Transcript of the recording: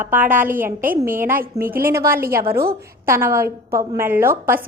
కాపాడాలి అంటే మీనా మిగిలిన వాళ్ళు ఎవరు తన మెడలో పసుపు.